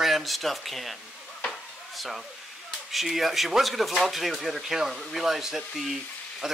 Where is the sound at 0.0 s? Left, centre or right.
Centre.